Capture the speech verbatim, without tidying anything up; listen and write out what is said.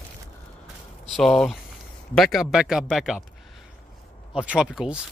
So back up, back up, back up of tropicals.